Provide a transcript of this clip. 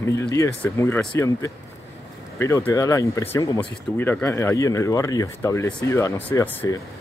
2010, es muy reciente, pero te da la impresión como si estuviera acá, ahí en el barrio establecida, no sé, hace